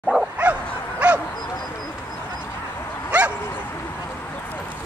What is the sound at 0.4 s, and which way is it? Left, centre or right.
Bow-wow, centre.